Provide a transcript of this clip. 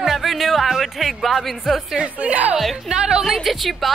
Never knew I would take bobbing so seriously. No, not only did she bob,